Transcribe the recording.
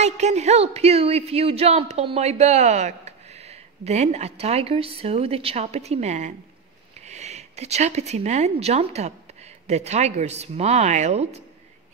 I can help you if you jump on my back. Then a tiger saw the Chapati man. The Chapati man jumped up. The tiger smiled.